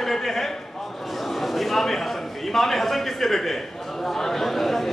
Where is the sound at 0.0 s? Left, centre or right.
Centre.